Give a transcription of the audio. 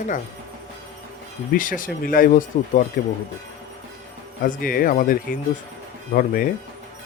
না, বিশ্বাসে মিলাই বস্তু তর্কে বহুদূর। আজকে আমাদের হিন্দু ধর্মে।